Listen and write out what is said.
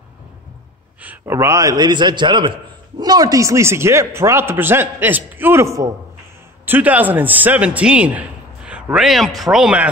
All right, ladies and gentlemen, Northeast Leasing here, proud to present this beautiful 2017 Ram ProMaster.